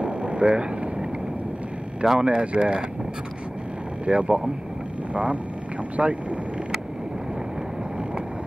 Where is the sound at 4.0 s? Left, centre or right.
Right.